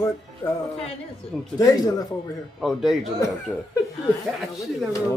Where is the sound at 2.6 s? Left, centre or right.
Centre.